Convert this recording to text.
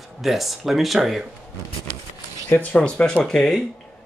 This. Let me show you. It's from Special K.